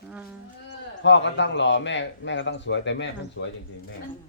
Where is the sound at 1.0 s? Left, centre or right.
Left.